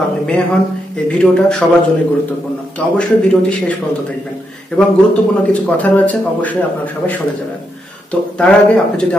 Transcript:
আপনি মেয়ে হন, এই ভিডিওটা সবার জন্য গুরুত্বপূর্ণ। তো অবশ্যই ভিডিওটি শেষ পর্যন্ত দেখবেন এবং গুরুত্বপূর্ণ কিছু কথা রয়েছে, অবশ্যই আপনারা সবাই শুনে যাবেন। তো তার আগে আপনি যদি